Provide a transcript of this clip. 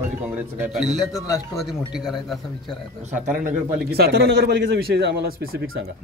काँग्रेसचं काय पॅनल? जिल्ह्यातच राष्ट्रवादी मोठी करायचा असा विचार आहे आता. सातारा नगरपालिकेत सातारा नगरपालिकेचा विषय आम्हाला स्पेसिफिक सांगा.